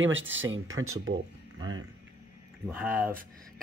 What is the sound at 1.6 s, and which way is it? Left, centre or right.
Speech, centre.